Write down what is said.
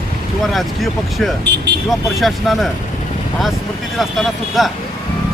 किंवा राजकीय पक्ष किंवा प्रशासनानं आज स्मृती दिन असताना सुद्धा.